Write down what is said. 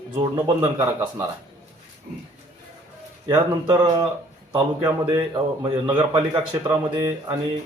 जोडणं बंधनकारक असणार आहे. यानंतर तालुक्यामध्ये म्हणजे नगरपालिका क्षेत्रामध्ये आणि